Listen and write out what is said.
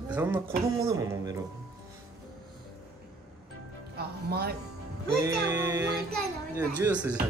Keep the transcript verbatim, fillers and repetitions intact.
そんな子供でも飲める。あ、甘い。へえ。じゃあジュースじゃ。